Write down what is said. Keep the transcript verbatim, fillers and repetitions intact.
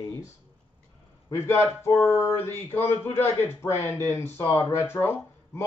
We've got for the Columbus Blue Jackets, Brandon Saad Retro.